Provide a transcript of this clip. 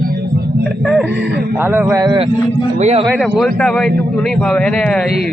હાલો ભાઈ, હવે ભૈયા ભાઈ ને બોલતા ભાઈ એટલું બધું નહીં ફાવે એને. એ.